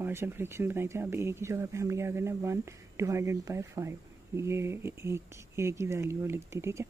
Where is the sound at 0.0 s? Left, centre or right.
Centre.